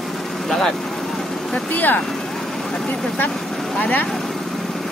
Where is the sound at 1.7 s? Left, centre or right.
Left.